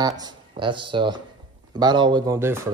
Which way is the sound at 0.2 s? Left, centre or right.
Centre.